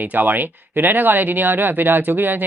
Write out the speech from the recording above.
နေကြပါတယ်။ United ကလည်းဒီနေရာအတွက် Victor Gyökeres။